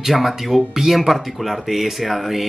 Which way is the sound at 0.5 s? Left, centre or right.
Centre.